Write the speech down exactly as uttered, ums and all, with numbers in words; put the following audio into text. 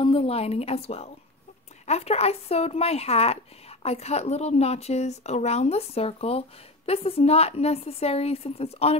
On the lining as well. After I sewed my hat, I cut little notches around the circle. This is not necessary since it's on a